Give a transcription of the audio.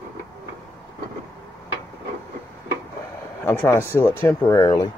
I'm trying to seal it temporarily.